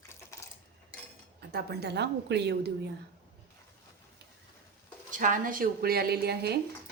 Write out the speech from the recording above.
आता आपण त्याला उकळी येऊ देऊया. छान अशी उकळी आलेली आहे.